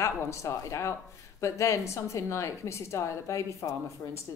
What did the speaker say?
That one started out. But then something like Mrs. Dyer, the Baby Farmer, for instance,